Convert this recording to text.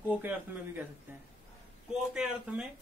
को के अर्थ में भी कह सकते हैं, को के अर्थ में।